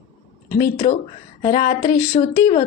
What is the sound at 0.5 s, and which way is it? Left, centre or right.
Speech, centre.